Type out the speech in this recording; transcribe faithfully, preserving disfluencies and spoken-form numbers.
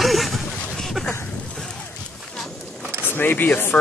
This may be a first.